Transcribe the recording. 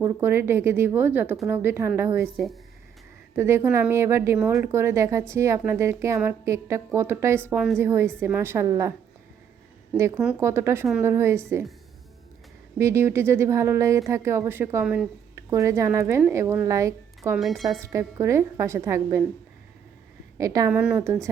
করে ঢেকে দিব যতক্ষণ অবধি ঠান্ডা হয়েছে। তো দেখুন, আমি এবার ডিমোল্ড করে দেখাচ্ছি আপনাদেরকে আমার কেকটা কতটা স্পঞ্জি হয়েছে, মাশাল্লাহ। দেখুন কতটা সুন্দর হয়েছে। ভিডিওটি যদি ভালো লেগে থাকে অবশ্যই কমেন্ট করে জানাবেন এবং like, comment, subscribe করে পাশে থাকবেন। এটা আমার নতুন।